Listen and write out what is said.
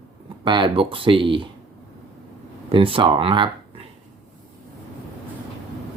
8บวก4เป็น2นะครับ